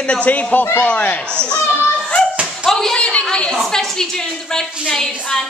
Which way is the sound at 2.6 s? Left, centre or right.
Centre.